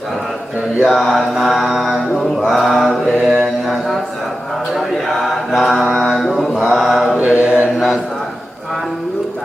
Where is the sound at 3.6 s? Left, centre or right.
Centre.